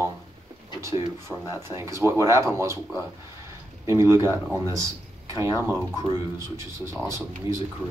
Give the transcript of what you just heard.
Or two from that thing. Because what happened was Emmylou got on this Cayamo cruise, which is this awesome music cruise.